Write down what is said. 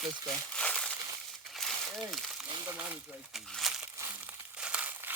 Let's go. Hey, nanga mani.